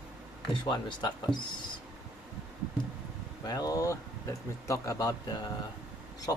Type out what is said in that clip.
Which one we start first? Well, let me talk about the